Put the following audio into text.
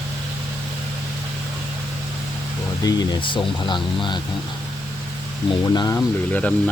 Body เนี่ยทรงพลังมากฮะ หมูน้ำหรือเรือดำ